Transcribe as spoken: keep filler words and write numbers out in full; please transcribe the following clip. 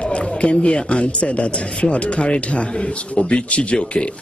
Came here and said that flood carried her. Obi Chijioke.